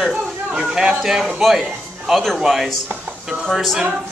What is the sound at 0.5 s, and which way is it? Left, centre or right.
Speech, centre.